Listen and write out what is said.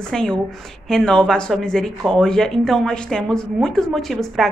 Senhor renova a sua misericórdia. Então nós temos muitos motivos para